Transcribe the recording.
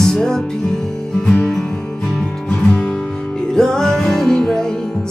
Disappeared. It only rains.